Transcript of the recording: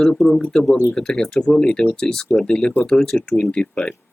উপর অঙ্কিত বর্গক্ষেত্রের ক্ষেত্রফল, এটা হচ্ছে স্কোয়ার দিলে কত হচ্ছে 25।